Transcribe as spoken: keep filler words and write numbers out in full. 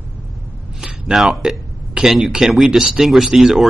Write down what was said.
Now, can you can we distinguish these